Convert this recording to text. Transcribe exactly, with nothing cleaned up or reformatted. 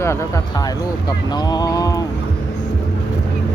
แล้วก็ถ่ายรูปกับน้อง